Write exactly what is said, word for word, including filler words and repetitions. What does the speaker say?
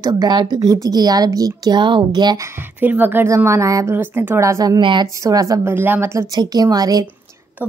तो बैठ गई थी कि यार अब ये क्या हो गया है। फिर फ़खर ज़मान आया, फिर उसने थोड़ा सा मैच थोड़ा सा बदला, मतलब छक्के मारे। तो।